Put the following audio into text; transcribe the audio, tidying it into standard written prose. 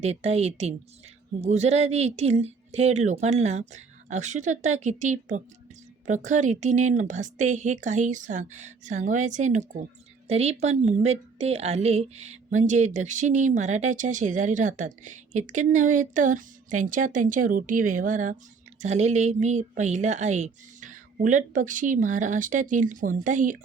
देता येतील. गुजरातीतील थेट लोकांना अस्पृश्यता किती प्रखर रीतीने भासते हे काही सांगावयास नको. तरी पण मुंबईत ते आले म्हणजे दक्षिणी मराठ्यांच्या शेजारी राहतात. इतकेच नव्हे तर त्यांच्या त्यांच्या रोटी व्यवहार झालेले मी पाहिले आहे. उलटपक्षी महाराष्ट्रातील कोणताही.